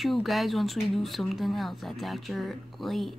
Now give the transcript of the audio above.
You guys once we do something else that's actually.